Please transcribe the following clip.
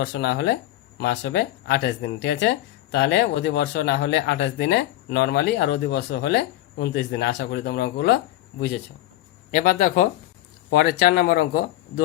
না হলে মাস হবে 28 দিন, ঠিক আছে? তাহলে অধিবর্ষ না হলে 28 দিনে নর্মালি, আর অধিবর্ষ হলে 29 দিনে। আশা করি তোমরা অঙ্কগুলো বুঝেছো। এবার দেখো পরের 4 নম্বর অঙ্ক।